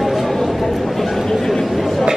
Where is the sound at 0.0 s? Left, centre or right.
Centre.